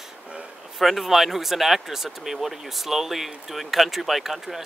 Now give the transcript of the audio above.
A friend of mine who's an actor said to me, "What are you slowly doing country by country?" I